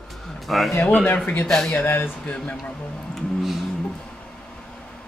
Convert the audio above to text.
All right. Yeah, we'll never forget that. Yeah, that is a good memorable one.